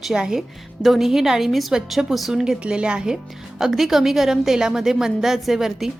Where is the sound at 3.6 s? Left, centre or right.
Centre.